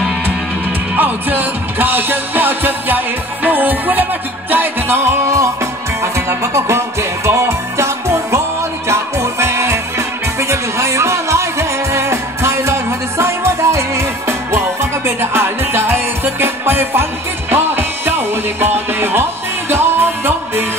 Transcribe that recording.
เอาเชิงข่าวเชิงยาวเชิงใหญ่ลูกว่าได้มาถึงใจเถอะน้องอันนั้นละมันก็ของเจ็บบ่จากมูลพ่อหรือจากมูลแม่ เป็นยังไงมาหลายแท้ให้ลอยหันใส่ว่าได้ ว่ามันก็เป็นอายใจจะเก็บไปฝันคิดพอเจ้าได้กอดได้หอมได้ดอมน้องได้